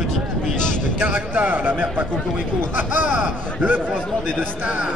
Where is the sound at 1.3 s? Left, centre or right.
Right.